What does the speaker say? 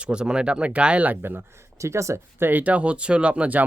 করছে, মানে এটা আপনার গায়ে লাগবে না, ঠিক আছে? তো এইটা হচ্ছে হলো আপনার জামা।